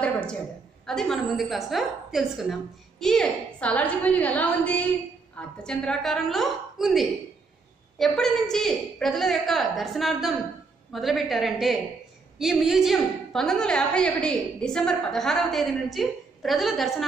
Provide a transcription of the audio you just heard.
భద్రపరిచాడు. అది మనం ముందు క్లాస్లో తెలుసుకున్నాం. ఈ సాలార్జంగ్ మ్యూజియం ఎలా ఉంది? అర్ధచంద్రాకారంలో ఉంది. ఎప్పటి నుంచి ప్రజల యొక్క దర్శనార్థం మొదలుపెట్టారంటే ఈ మ్యూజియం 1951 డిసెంబర్ 16వ తేదీ నుంచి ప్రజల దర్శన.